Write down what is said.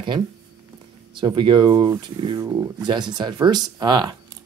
In. So if we go to Zacian side first,